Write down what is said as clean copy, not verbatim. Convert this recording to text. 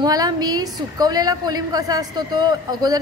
तुम्हाला मी सुकवलेला कोळीम कसा असतो तो अगोदर.